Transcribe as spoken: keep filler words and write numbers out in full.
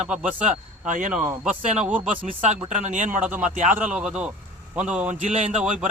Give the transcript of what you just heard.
Bus ಏನು bus ಏನೋ ಊರ್ ಬಸ್ ಮಿಸ್ ಆಗಿಬಿಟ್ರೆ ನಾನು ಏನು ಮಾಡೋದು, ಮತ್ತೆ ಯಾವ್ದ್ರಲ್ಲಿ ಹೋಗೋದು? ಒಂದು ಒಂದು ಜಿಲ್ಲೆಯಿಂದ ಹೋಗಿ.